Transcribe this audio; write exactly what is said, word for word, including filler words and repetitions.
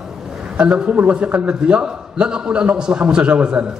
أن مفهوم الوثيقة المادية لن أقول أنه أصبح متجاوزا.